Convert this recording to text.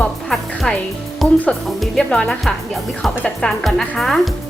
ผัดไข่กุ้งสดของบีเรียบร้อยแล้วค่ะ เดี๋ยวบีขอไปจัดจานก่อนนะคะ